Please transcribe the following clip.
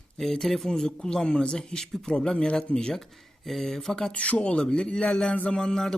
Telefonunuzu kullanmanıza hiçbir problem yaratmayacak. Fakat şu olabilir. İlerleyen zamanlarda.